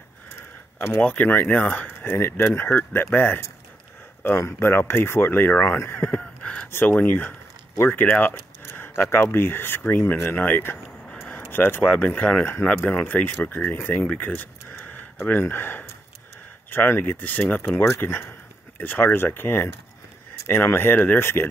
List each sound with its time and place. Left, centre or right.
1.0 s speech: left
2.0 s speech: left
5.9 s a sound: left
6.7 s speech: left
14.2 s a sound: left
15.2 s speech: left